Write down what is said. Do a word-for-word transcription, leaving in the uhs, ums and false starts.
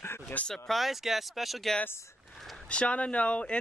Surprise guest, special guest, Shauna No in.